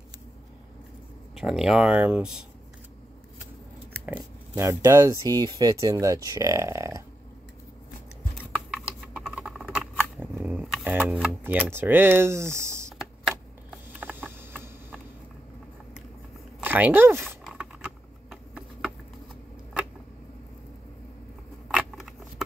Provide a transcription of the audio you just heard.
Turn the arms. All right. Now, does he fit in the chair? And the answer is... kind of?